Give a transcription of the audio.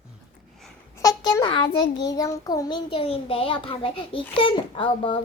새끼는 아직 이런 고민 중인데요. 봐봐요. 이 큰, 뭐.